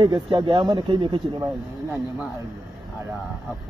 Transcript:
Gaskiya, gaya mana, kai me kake nema yanzu? Ina neman.